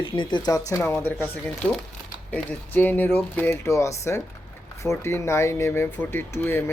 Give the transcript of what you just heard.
নিতে চাচ্ছেন, আমাদের কাছে কিন্তু এই যে চেইনেরও বেল্টও আছে, 49 mm, 42 mm।